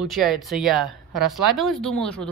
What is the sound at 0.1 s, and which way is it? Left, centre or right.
Speech, centre.